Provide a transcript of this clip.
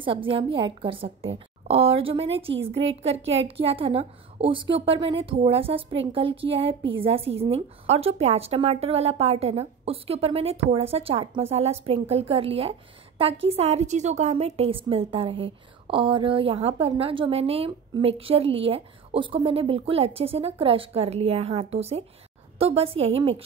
सब्जियां भी ऐड कर सकते हैं। और जो मैंने चीज़ ग्रेट करके ऐड किया था ना, उसके ऊपर मैंने थोड़ा सा स्प्रिंकल किया है पिज़्ज़ा सीजनिंग। और जो प्याज टमाटर वाला पार्ट है ना, उसके ऊपर मैंने थोड़ा सा चाट मसाला स्प्रिंकल कर लिया है ताकि सारी चीज़ों का हमें टेस्ट मिलता रहे। और यहाँ पर ना जो मैंने मिक्सचर लिया है उसको मैंने बिल्कुल अच्छे से ना क्रश कर लिया है हाथों से। तो बस यही मिक्सचर।